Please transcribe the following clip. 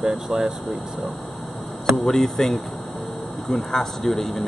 Bench last week. So what do you think Goon has to do to even